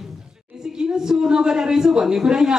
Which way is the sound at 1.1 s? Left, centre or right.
Centre.